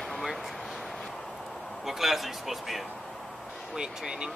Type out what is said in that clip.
Homework. What class are you supposed to be in? Weight training.